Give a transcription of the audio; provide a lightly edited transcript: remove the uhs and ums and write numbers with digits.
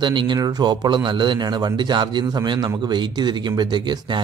തന്നെ ഇങ്ങനൊരു ഷോപ്പുള്ളത് നല്ലത് തന്നെയാണ്. വണ്ടി ചാർജ് ചെയ്യുന്ന സമയം നമുക്ക് വെയിറ്റ് ചെയ്തിരിക്കുമ്പോഴത്തേക്ക്.